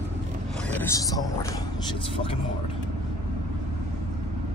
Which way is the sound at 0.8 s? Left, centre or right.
Centre.